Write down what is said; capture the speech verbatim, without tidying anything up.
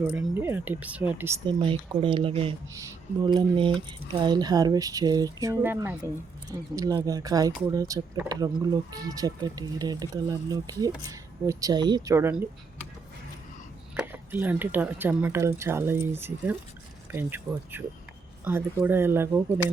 చూడండి, ఆ టిప్స్ పాటిస్తే మైక్ కూడా ఇలాగే బోలెడన్ని కాయలు హార్వెస్ట్ చేయొచ్చు. ఇలాగా కాయ కూడా చక్కటి రంగులోకి, చక్కటి రెడ్ కలర్లోకి వచ్చాయి చూడండి. ఇలాంటి టమాటాలు చాలా ఈజీగా పెంచుకోవచ్చు. అది కూడా ఎలాగో నేను.